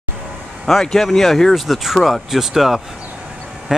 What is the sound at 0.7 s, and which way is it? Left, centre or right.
Speech, centre.